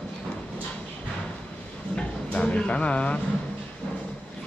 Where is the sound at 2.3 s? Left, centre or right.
Left.